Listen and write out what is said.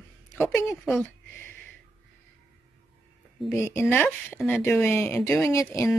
Hoping it will be enough, and I'm doing it in